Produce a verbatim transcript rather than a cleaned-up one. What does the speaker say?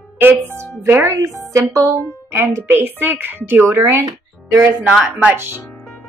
It's very simple and basic deodorant. There is not much.